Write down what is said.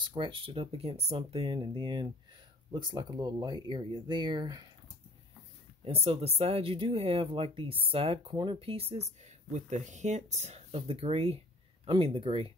Scratched it up against something, and then looks like a little light area there. And so the side, you do have like these side corner pieces with the hint of the gray, I mean the gray,